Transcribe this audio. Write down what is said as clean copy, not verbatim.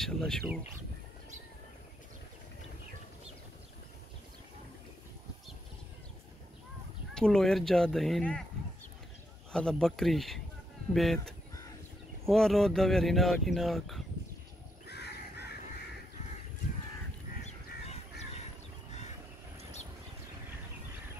شاء الله شوف. كله يرجع دهين. هذا بكري بيت هو رود دور هناك هناك.